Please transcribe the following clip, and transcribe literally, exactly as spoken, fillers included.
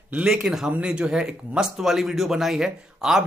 लेकिन हमने जो है एक मस्त वाली वीडियो बनाई है। आप।